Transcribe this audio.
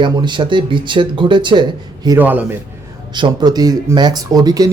রিয়ামনির সাথে বিচ্ছেদ ঘটেছে হিরো আলমের। সম্প্রতি ম্যাক্স অভিকে।